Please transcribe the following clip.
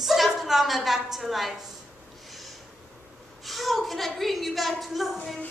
Stuffed llama back to life. How can I bring you back to life?